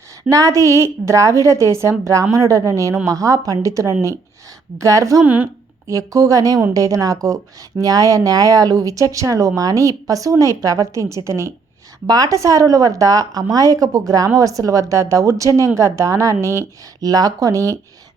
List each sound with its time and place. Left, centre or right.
0.3 s a woman's voice: right
5.2 s speech: centre
5.9 s speech: right
12.0 s a woman's voice: right
17.0 s speech: right